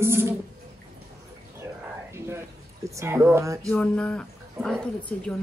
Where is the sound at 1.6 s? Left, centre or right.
Centre.